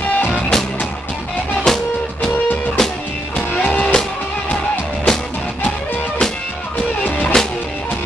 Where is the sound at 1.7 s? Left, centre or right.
Centre.